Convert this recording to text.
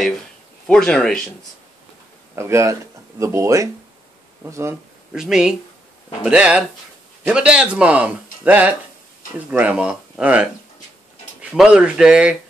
Four generations. I've got the boy, my son. There's me. There's my dad. And my dad's mom. That is Grandma. All right. It's Mother's Day.